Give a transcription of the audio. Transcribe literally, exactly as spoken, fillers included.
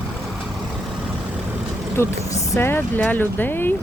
Тут все для людей.